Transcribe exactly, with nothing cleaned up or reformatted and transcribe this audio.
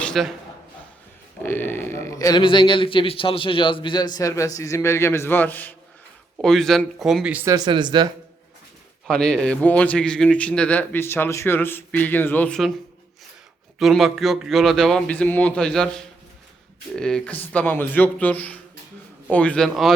İşte e, elimizden geldikçe biz çalışacağız. Bize serbest izin belgemiz var. O yüzden kombi isterseniz de hani e, bu on sekiz gün içinde de biz çalışıyoruz. Bilginiz olsun. Durmak yok, yola devam. Bizim montajlar e, kısıtlamamız yoktur. O yüzden.